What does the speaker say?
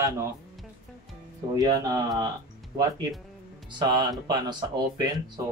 No? So yan, what if sa ano pa, no, sa open. So